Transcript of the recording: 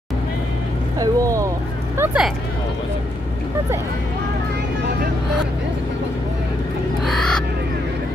係喎，多謝，多謝。